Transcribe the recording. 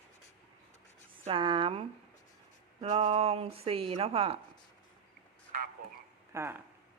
3 รอง 4เนาะพ่อ ครับผม ค่ะ